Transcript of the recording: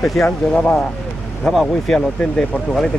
Especial, yo daba wifi al hotel de Portugalete.